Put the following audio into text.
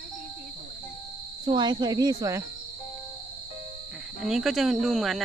สวยสวยพี่สวย อันนี้ก็จะดูเหมือน